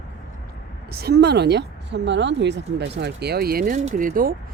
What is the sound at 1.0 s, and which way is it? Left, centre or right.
Speech, right.